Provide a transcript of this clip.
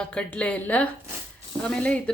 ಕಡಲೆ ಎಲ್ಲ. ಆಮೇಲೆ ಇದ್ರ.